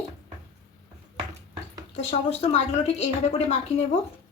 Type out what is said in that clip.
তো সমস্ত মাছগুলো ঠিক এইভাবে করে মাখিয়ে নেব।